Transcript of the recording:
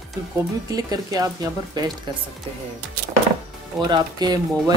फिर copy click करके आप यहाँ पर पेस्ट कर सकते हैं और आपके मोबाइल।